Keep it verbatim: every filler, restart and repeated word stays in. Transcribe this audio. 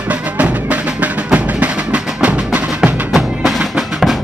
(no speech)